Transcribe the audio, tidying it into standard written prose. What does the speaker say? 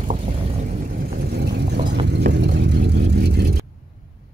(no speech)